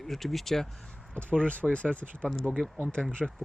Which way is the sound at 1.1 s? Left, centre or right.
Left.